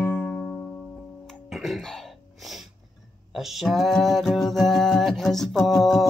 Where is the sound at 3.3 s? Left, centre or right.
Centre.